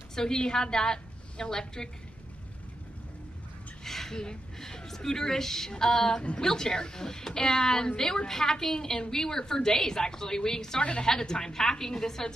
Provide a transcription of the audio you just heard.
So he had that electric scooterish wheelchair, and they were packing, and we were, for days actually, we started ahead of time packing this